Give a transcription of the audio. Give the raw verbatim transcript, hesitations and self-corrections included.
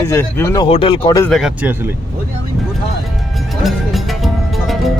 এই যে বিভিন্ন হোটেল কটেজ দেখাচ্ছি আসলে। আমি কোথায়?